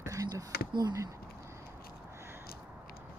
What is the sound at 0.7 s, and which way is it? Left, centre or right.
Speech, right.